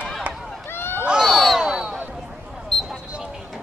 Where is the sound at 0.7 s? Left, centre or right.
Left.